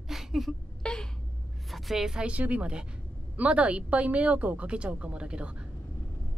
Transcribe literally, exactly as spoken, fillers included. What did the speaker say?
撮影最終日までまだいっぱい迷惑をかけちゃうかもだけど。